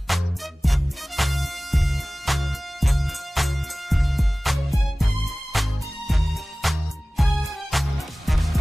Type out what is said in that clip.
(no speech)